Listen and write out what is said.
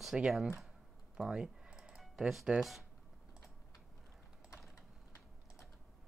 Again by this.